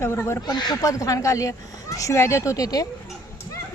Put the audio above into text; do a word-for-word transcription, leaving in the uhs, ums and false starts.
बरोबर, पण खूपच घाण गाली शिव्या देत होते ते.